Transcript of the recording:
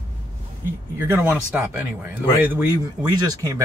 You're going to want to stop anyway. And the way that we just came back.